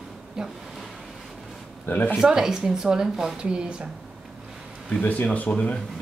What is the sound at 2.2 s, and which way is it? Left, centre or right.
A woman's voice, centre.